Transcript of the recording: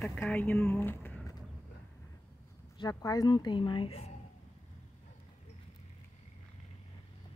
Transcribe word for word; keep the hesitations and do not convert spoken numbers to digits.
Tá caindo muito. Já quase não tem mais.